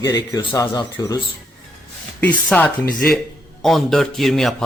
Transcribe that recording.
Gerekiyorsa azaltıyoruz. Biz saatimizi 14.20 yapalım.